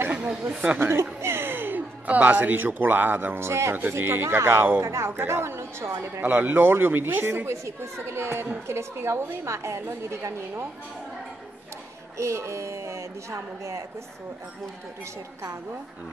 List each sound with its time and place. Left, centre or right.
0.1 s chatter: centre
0.7 s a woman's voice: right
1.2 s a sound: right
2.0 s speech: right
3.3 s a woman's voice: right
3.9 s speech: right
4.8 s speech: right
5.3 s a woman's voice: right
6.2 s speech: right
7.4 s a woman's voice: right
9.8 s a woman's voice: right
12.2 s speech: right